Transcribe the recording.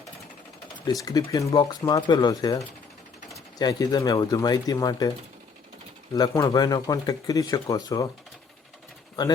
Description બોક્સમાં આપેલો છે, ત્યાંથી તમે વધુ માહિતી માટે લખમણભાઈનો કોન્ટેક્ટ કરી શકો છો. અને